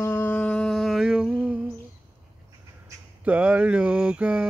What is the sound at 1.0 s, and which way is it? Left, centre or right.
Mantra, centre.